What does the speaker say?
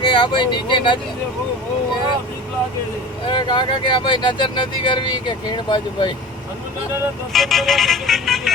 કે આ ભાઈ નીચે નજર બહુ બહુ બીક લાગે છે. એ કાકા કે આ ભાઈ નજર નથી કરવી કે ખીણ બાજુ ભાઈ. હનુમાન દાદાના દર્શન કર્યા પછી.